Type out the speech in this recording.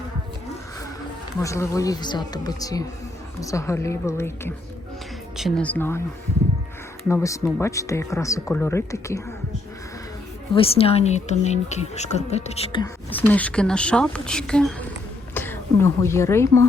Можливо, їх взяти, бо ці взагалі великі. Чи не знаю. На весну, бачите, якраз і кольори такі весняні і тоненькі шкарпеточки. Знижки на шапочки. У нього є Рейма.